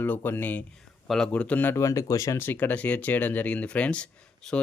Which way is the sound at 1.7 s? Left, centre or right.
Left.